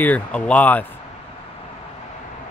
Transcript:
Here, alive.